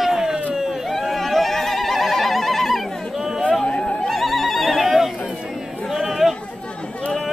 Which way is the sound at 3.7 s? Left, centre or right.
Left.